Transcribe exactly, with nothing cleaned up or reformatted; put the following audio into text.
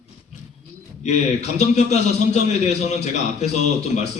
예, 감정평가사 선정에 대해서는 제가 앞에서 좀 말씀.